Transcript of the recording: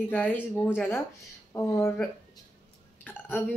Guys बहुत ज़्यादा। और अभी।